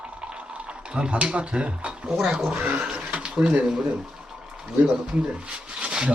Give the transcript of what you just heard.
난 바닥 같아. 꼬그락꼬그락 소리 내는 거는 위에가 더 큰데.